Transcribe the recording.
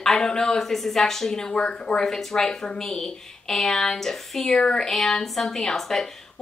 I don't know if this is actually going to work or if it's right for me, and fear and something else. But